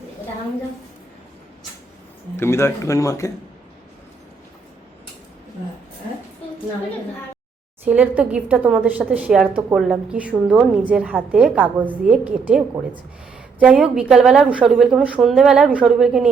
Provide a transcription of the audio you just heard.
তুমি দাও একটুখানি মাকে। ছেলের তো গিফটটা তোমাদের সাথে শেয়ার তো করলাম, কি সুন্দর নিজের হাতে কাগজ দিয়ে কেটে করেছে। যাই হোক, বিকালবেলা রুষা রুবেলকে, মানে সন্ধেবেলা রুষা রুবেলকে নিয়ে।